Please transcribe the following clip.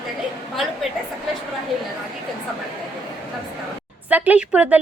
Balupete, Sakleshpur hill ಆಗಿ ಕೆಲಸ ಮಾಡ್ತಾ ಇದ್ದೀನಿ. ನಮಸ್ಕಾರ. ಸಕಲೇಶಪುರದಲ್ಲಿ.